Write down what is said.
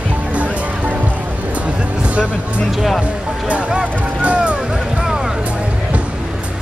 Is it the 17th? Yeah.